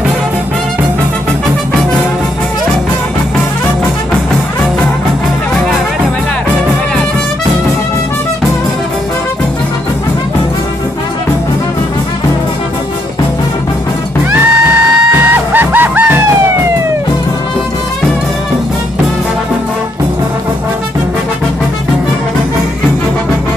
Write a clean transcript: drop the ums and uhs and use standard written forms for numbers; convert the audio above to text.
Vete a bailar, vete a bailar, vete a bailar.